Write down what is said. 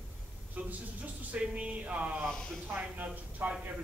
So this is just to save me the time not to type everything.